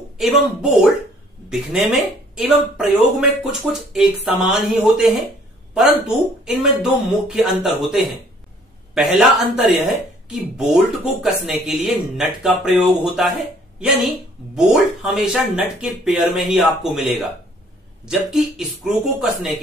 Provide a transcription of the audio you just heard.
एवं बोल्ट दिखने में एवं प्रयोग में कुछ कुछ एक समान ही होते हैं, परंतु इनमें दो मुख्य अंतर होते हैं। पहला अंतर यह है कि बोल्ट को कसने के लिए नट का प्रयोग होता है, यानी बोल्ट हमेशा नट के पेयर में ही आपको मिलेगा, जबकि स्क्रू को कसने के